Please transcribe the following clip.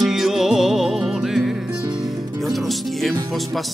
De otros tiempos pasados.